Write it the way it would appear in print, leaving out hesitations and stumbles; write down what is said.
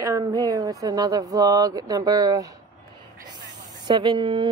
I'm here with another vlog number 7.